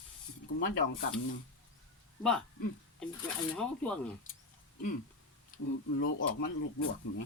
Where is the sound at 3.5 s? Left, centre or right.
Centre.